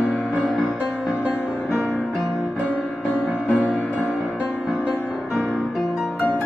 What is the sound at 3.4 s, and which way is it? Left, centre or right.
Music, left.